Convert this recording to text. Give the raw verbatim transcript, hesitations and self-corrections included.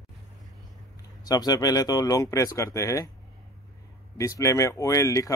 सबसे पहले तो लॉन्ग प्रेस करते हैं, डिस्प्ले में ओ एल लिखा।